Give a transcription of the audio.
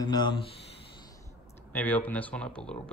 And maybe open this one up a little bit.